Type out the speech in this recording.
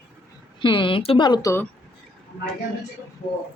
তুমি ভালো তো।